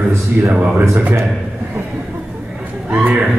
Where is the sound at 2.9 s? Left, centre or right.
Right.